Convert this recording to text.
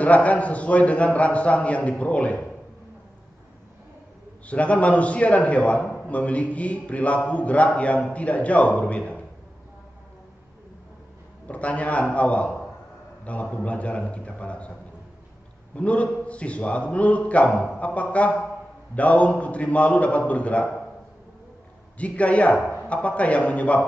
Gerakan sesuai dengan rangsang yang diperoleh. Sedangkan manusia dan hewan memiliki perilaku gerak yang tidak jauh berbeda. Pertanyaan awal dalam pembelajaran kita pada saat ini. Menurut siswa atau menurut kamu, apakah daun putri malu dapat bergerak? Jika ya, apakah yang menyebabkan?